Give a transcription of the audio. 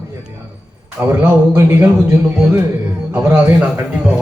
அவரெல்லாம் உங்கள் நிகழ்வுன்னு சொல்லும்போது அவராகவே நான் கண்டிப்பாக.